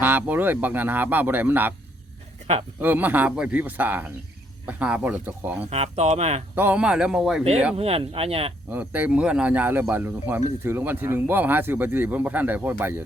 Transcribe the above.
หาบเอาเลยบักนั้นหาบมาบ่ได้มันหนัก ครับ เออมาหาบไว้ผีภาษาหั่นไปหาบเอาแล้วเจ้าของ หาบต่อมา ต่อมาแล้วมาไว้พี่ เต็ม แล้ว เฮือนอาญา เออเต็มเฮือนอาญาเลยบัดหอยมันสิถือรางวัลที่หนึ่งบ่หาซื้อใบตรีบ่ทันได้พอใบอยู่